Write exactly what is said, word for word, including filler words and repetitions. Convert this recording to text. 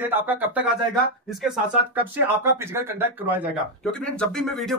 आपका कब तक आ जाएगा, इसके साथ साथ कब से आपका फिजिकल कंडक्ट करवाया जाएगा। क्योंकि फ्रेंड जब भी मैं वीडियो